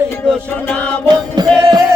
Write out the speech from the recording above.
গো সোনা বন্দে।